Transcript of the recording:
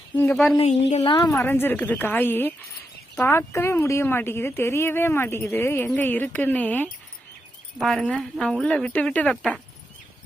இங்கே பாருங்க, இங்கெல்லாம் மறைஞ்சிருக்குது காய். பார்க்கவே முடிய மாட்டேங்குது, தெரியவே மாட்டேங்குது எங்கே இருக்குன்னே. பாருங்க, நான் உள்ளே விட்டு விட்டு வைப்பேன்.